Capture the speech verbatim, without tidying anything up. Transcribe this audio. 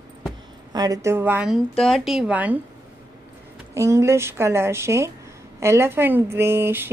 அடுத்து one thirty one English colour shade, elephant grey.